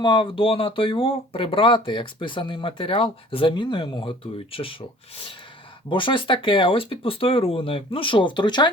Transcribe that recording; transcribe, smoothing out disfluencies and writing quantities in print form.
В Дона то його прибрати, як списаний матеріал, заміну йому готують, чи що? Бо щось таке, ось під пустою руною. Ну що, втручання.